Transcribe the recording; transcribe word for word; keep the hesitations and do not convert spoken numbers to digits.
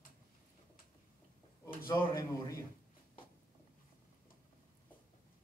Uxore Maria.